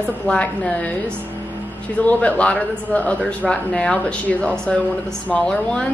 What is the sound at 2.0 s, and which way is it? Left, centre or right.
Speech, centre.